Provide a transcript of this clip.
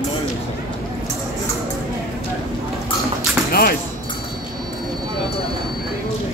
Nice.